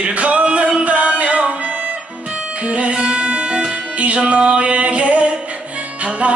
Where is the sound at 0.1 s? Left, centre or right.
Right.